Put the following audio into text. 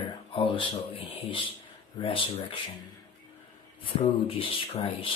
Also in his resurrection. Through Jesus Christ.